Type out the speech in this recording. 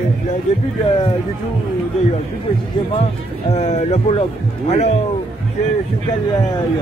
Le début du Tour des Yoles, plus précisément le prologue. Oui. Alors, c'est sur quel yacht?